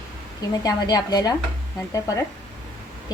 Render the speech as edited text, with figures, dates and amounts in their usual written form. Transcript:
की मग त्यामध्ये आपल्याला नंतर परत.